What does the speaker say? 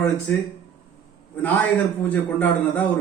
வரவழைச்சு விநாயகர் பூஜை கொண்டாடினதா ஒரு